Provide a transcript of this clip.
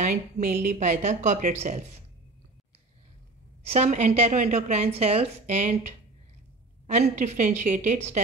Lined mainly by the goblet cells. Some enteroendocrine cells and undifferentiated